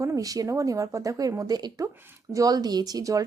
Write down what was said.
মিশিয়ে নেবো। নেওয়ার পর দেখো এর মধ্যে একটু জল দিয়েছি। জল।